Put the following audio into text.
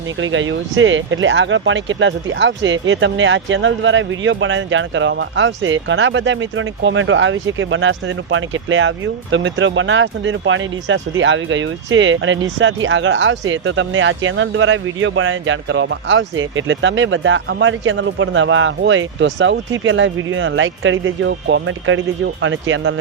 નીકળી ગયું છે. એટલે આગળ પાણી કેટલા સુધી આવશે એ તમને આ ચેનલ દ્વારા વિડીયો બનાવીને જાણ કરવામાં આવશે. ઘણા બધા મિત્રોની કોમેન્ટો આવી છે કે બનાસ નદીનું પાણી કેટલે આવ્યું? તો મિત્રો, બનાસ નદીનું પાણી ડીસા સુધી આવી ગયું છે અને ડીસાથી આગળ આવશે તો તમને આ ચેનલ દ્વારા વિડીયો બનાવીને જાણ કરવામાં આવશે. એટલે તમે બધા અમારી ચેનલ ઉપર નવા હોય તો સૌથી પહેલા વિડીયોને લાઈક કરી દેજો, કોમેન્ટ કરી દેજો અને ચેનલને